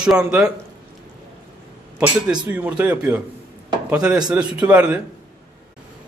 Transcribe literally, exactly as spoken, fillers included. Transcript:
Şu anda patatesli yumurta yapıyor. Patateslere sütü verdi.